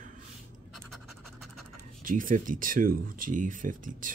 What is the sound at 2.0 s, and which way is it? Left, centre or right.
Speech, right.